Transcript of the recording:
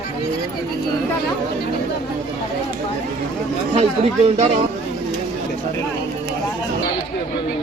ఇప్పుడు ఇక్కడ ఉంటారా?